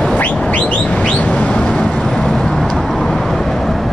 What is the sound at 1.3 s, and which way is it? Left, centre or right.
Vehicle, left.